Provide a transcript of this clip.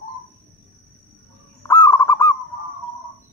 (no speech)